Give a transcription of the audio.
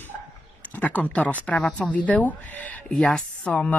V takomto rozprávacom videu. Ja som